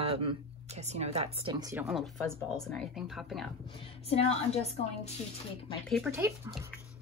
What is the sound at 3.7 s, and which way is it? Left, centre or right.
A woman's voice, centre.